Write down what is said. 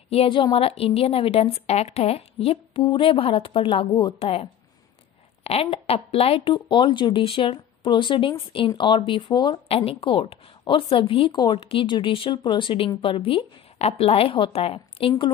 यह जो हमारा Indian evidence act है ये पूरे भारत पर लागू होता है। And apply to all judicial proceedings in or before any court, और सभी कोर्ट की जुडिशियल प्रोसीडिंग पर भी अप्लाई होता है।